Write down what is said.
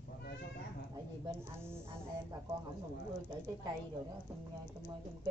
Tại vì bên anh em bà con ổng mình ưa chở trái cây rồi đó trong.